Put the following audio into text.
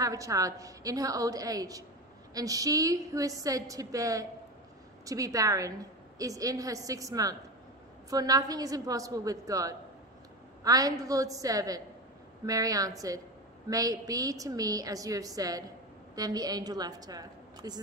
Have a child in her old age, and she who is said to be barren is in her sixth month, for nothing is impossible with God. I am the Lord's servant, Mary answered. May it be to me as you have said. Then the angel left her. This is